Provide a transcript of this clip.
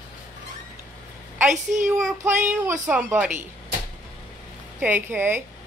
I see you were playing with somebody, KK.